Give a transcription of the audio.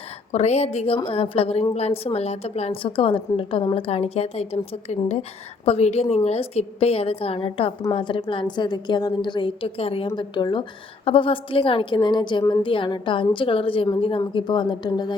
കുറേ അധികം ഫ്ലവറിങ് പ്ലാന്റ്സും അല്ലാത്ത പ്ലാന്റ്സൊക്കെ വന്നിട്ടുണ്ട് കേട്ടോ. നമ്മൾ കാണിക്കാത്ത ഐറ്റംസൊക്കെ ഉണ്ട്. അപ്പോൾ വീഡിയോ നിങ്ങൾ സ്കിപ്പ് ചെയ്യാതെ കാണാം കേട്ടോ. അപ്പോൾ മാത്രമേ പ്ലാന്റ്സ് ഏതൊക്കെയാണെന്ന് അതിന്റെ റേറ്റൊക്കെ അറിയാൻ പറ്റുള്ളൂ. അപ്പോൾ ഫസ്റ്റിൽ കാണിക്കുന്നതിന് ജമന്തിയാണ് കേട്ടോ. 5 കളർ ജമന്തി നമുക്കിപ്പോൾ വന്നിട്ടുണ്ട്.